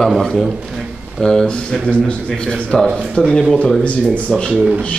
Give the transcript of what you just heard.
Ramach, nie? Zakres naszych zainteresowań. Tak, wtedy nie było telewizji, więc zawsze.